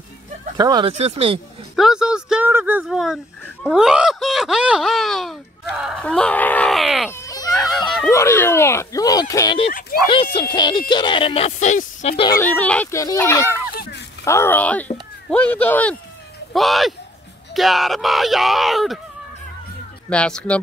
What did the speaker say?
Come on, it's just me. They're so scared of this one. What do you want? You want candy? Here's some candy. Get out of my face. I barely even like any of you. All right. What are you doing? Bye. Get out of my yard. Mask number.